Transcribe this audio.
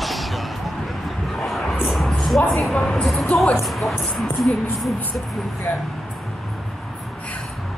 Łatwiej chyba będzie to dołek wykopać tym kijem, niż zrobić tę piłkę.